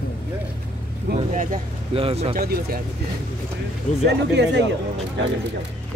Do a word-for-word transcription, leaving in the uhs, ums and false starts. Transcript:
जा सर। रुक जा, ऐसा ही है।